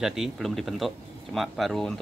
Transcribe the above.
Jadi belum dibentuk, cuma baru untuk.